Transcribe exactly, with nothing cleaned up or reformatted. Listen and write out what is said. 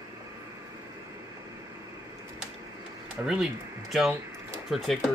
I really don't particularly.